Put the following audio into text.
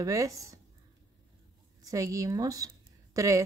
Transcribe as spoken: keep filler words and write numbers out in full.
Revés. Seguimos tres.